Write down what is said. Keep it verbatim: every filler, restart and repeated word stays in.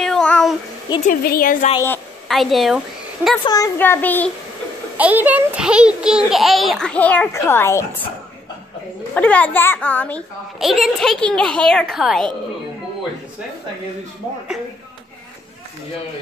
Um, YouTube videos I I do. This one's gonna be Aiden taking a haircut. What about that, Mommy? Aiden taking a haircut. Oh boy. The sad thing is he's smart too. Yeah.